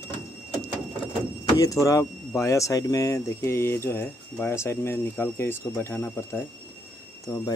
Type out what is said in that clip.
ये थोड़ा बाया साइड में देखिए, ये जो है बाया साइड में निकाल के इसको बैठाना पड़ता है। तो।